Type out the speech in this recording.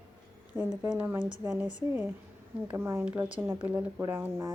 ఎందుకైనా మంచిదనేసి ఇంకా మా ఇంట్లో చిన్న పిల్లలు కూడా ఉన్నారు.